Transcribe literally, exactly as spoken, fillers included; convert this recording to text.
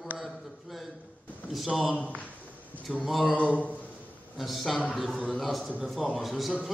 The play is on tomorrow and Sunday for the last two performances.